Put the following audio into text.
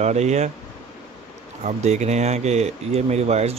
रही है। आप देख रहे हैं कि ये मेरी वायर्स।